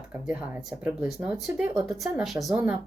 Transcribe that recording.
Вдягається приблизно от сюди, от оце наша зона.